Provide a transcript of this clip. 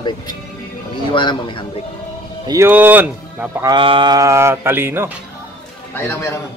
Handbrake. Pag iiwanan mo, may handbrake. Ayun! Napaka-talino. Tayo lang meron.